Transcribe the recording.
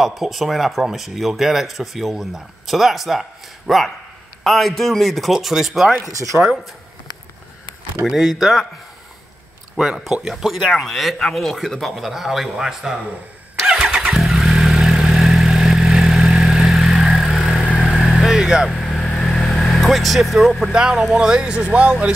I'll put some in, I promise you. You'll get extra fuel than that. So that's that. Right, I do need the clutch for this bike. It's a Triumph. We need that. Where can I put you? I put you down there. Have a look at the bottom of that Harley while I stand up. There you go. Quick shifter up and down on one of these as well, and it's